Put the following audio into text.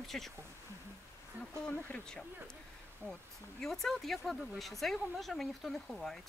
Рівчачком. Навколо них рівчак. От. І оце от є кладовище. За його межами ніхто не ховає.